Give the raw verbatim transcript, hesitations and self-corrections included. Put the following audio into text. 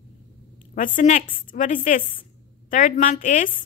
What's the next? What is this? Third month is?